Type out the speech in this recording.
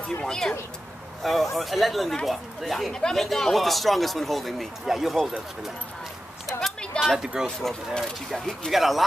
If you want to. Let Lindy go up. Yeah. Lindy, I want the strongest one holding me. Yeah, you hold it. Let the girls go over there. You got a lot.